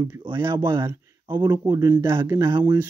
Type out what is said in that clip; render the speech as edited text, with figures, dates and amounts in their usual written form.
Obi ọ ya agbaghara. Ọ bụrụkwa ụdị ndị ahụ gị na ha nwee.